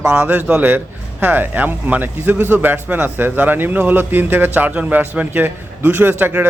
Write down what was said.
বাংলাদেশ দলের হ্যাঁ মানে কিছু কিছু ব্যাটসম্যান আছে যারা নিম্ন হলো 3 থেকে 4 জন ব্যাটসম্যানকে 200 স্ট্রাইক রেটে।